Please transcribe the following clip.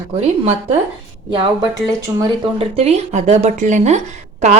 ಹಾಕೋರಿ. ಮತ್ತು ಯಾವ ಬಟ್ಲೆ ಚುಮ್ಮರಿ ತೊಗೊಂಡಿರ್ತೀವಿ ಅದ ಬಟ್ಲೆನ.